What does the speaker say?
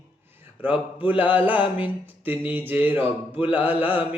রব্বুল আলামিন, তিনি যে রব্বুল আলামিন।